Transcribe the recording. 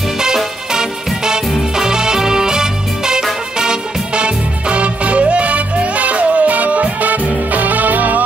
(no speech)